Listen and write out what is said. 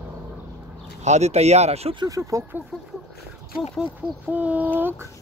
هذه طيارة، شوف شوف شوف، فوق فوق فوق فوق فوق فوق فوق فوق.